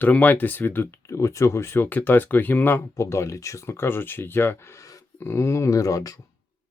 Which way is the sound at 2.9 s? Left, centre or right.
Left.